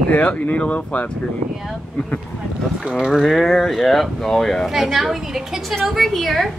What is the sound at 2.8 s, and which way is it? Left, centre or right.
Speech, centre.